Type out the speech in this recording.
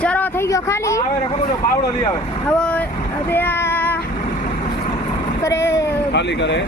ચરો થઈ ગયો ખાલી. આવે રખો તો પાવડો લઈ આવે. હવે આ કરે. ખાલી કરે.